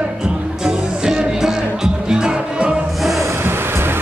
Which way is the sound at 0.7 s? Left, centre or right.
Centre.